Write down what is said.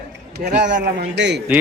13,000 la mandé.